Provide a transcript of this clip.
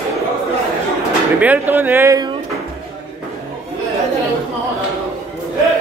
Primeiro torneio.